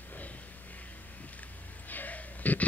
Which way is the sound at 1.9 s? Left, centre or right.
Left.